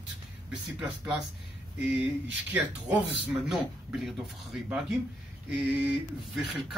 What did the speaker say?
ב-C++ השקיע את רוב זמנו בלרדוף אחרי באגים, וחלקם.